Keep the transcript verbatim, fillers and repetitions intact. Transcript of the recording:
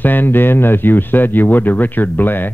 Send in, as you said you would, to Richard Blair.